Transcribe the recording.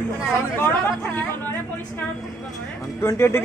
গৰমত থাকিব নোৱাৰে, পৰিষ্কাৰত থাকিব নোৱাৰে। 28।